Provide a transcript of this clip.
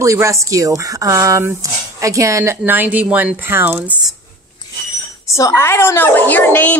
Rescue. Again, 91 pounds. So I don't know what your name